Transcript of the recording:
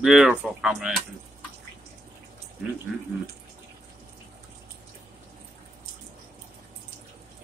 Beautiful combination.